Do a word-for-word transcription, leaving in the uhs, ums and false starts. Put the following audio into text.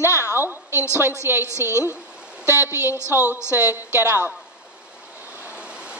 Now, in twenty eighteen, they're being told to get out.